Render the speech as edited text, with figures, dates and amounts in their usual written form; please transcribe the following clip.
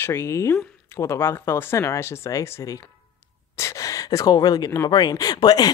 Tree. Well, the Rockefeller Center, I should say, city. It's cold really getting in my brain. But